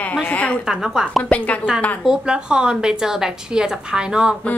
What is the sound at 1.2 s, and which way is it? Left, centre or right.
Speech, left.